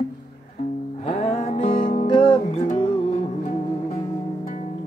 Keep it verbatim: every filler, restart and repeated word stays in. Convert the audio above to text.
I'm in the mood.